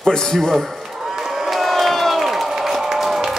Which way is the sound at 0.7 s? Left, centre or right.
Centre.